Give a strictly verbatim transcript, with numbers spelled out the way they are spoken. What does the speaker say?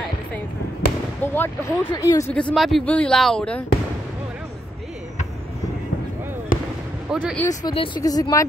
At the same time. But what, hold your ears because it might be really loud. Oh, that was big. Whoa. Hold your ears for this because it might